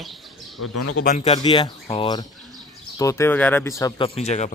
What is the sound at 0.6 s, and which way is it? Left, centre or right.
Speech, left.